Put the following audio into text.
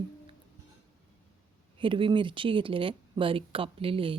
हिरवी मिरची घेतलेली आहे, बारीक कापलेली आहे.